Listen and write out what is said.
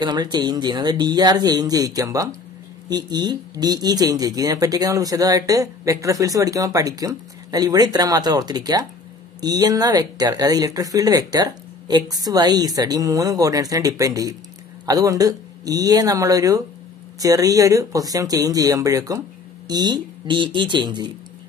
നമ്മൾ ചേഞ്ച് ചെയ്യുന്നത്. DR change ചെയ്യിക്കുമ്പം ഈ E DE change ചെയ്യിക്കും. ഇതിനെപ്പറ്റിയൊക്കെ നമ്മൾ വിശദമായിട്ട് വെക്ടർ ഫീൽഡ്സ് പഠിക്കുമ്പോൾ പഠിക്കും. എന്നാൽ ഇവിടെ ഇത്ര മാത്രം ഓർത്തിരിക്കുക, ഇ എന്ന വെക്ടർ, അതായത് electric field vector x, y, z ഈ മൂന്ന് കോർഡിനേറ്റ്സിനെ ഡിപ്പെൻഡ് ചെയ്യും. അതുകൊണ്ട് ഇ നമ്മളൊരു ചെറിയൊരു പൊസിഷൻ ചേഞ്ച് ചെയ്യുമ്പോഴേക്കും E DE change ചെയ്യും.